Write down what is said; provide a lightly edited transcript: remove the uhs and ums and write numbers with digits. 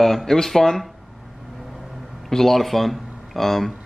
It was fun. It was a lot of fun.